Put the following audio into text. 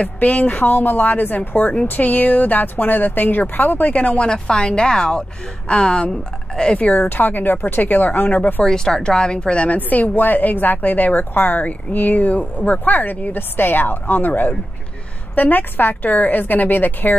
If being home a lot is important to you, that's one of the things you're probably going to want to find out if you're talking to a particular owner before you start driving for them, and see what exactly they required of you to stay out on the road. The next factor is going to be the